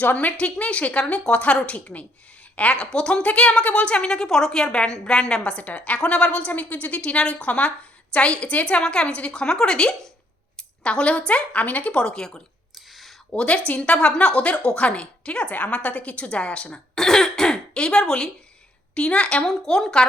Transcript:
জন্মের ঠিক নেই, সেই কারণে কথারও ঠিক নেই। প্রথম থেকেই আমাকে বলছে আমি নাকি পরকীয়ার ব্র্যান্ড অ্যাম্বাসেডার। এখন আবার বলছে আমি যদি টিনার ওই ক্ষমা চেয়েছে আমাকে, আমি যদি ক্ষমা করে দিই তাহলে হচ্ছে আমি নাকি পরকীয়া করি। ওদের চিন্তা ভাবনা ওদের ওখানে, ঠিক আছে, আমার তাতে কিচ্ছু যায় আসে না। এইবার বলি টিনা এমন কোন কারণ।